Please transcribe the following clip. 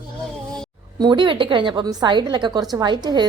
മുടി വെട്ടിക്കഴിഞ്ഞപ്പം സൈഡിലൊക്കെ കുറച്ച് വൈറ്റ് ഹെയർ.